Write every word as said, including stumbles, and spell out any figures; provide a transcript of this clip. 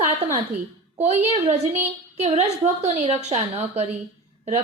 સાતમાંથી કોઈએ વ્રજની કે વ્રજ ભક્તોની રક્ષા ન કરી.